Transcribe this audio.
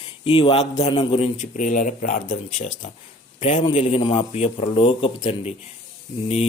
ఈ వాగ్దానం గురించి ప్రియులారా ప్రార్థన చేస్తాం. ప్రేమ కలిగిన మా ప్రియ పరలోకపు తండ్రి, నీ